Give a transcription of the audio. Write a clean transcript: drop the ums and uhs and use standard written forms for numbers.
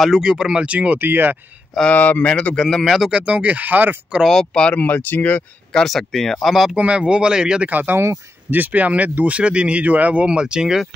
आलू के ऊपर मल्चिंग होती है, मैंने तो गंदम, मैं तो कहता हूँ कि हर क्रॉप पर मल्चिंग कर सकते हैं। अब आपको मैं वो वाला एरिया दिखाता हूँ जिस पे हमने दूसरे दिन ही जो है वो मल्चिंग